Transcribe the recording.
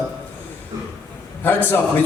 Hats off.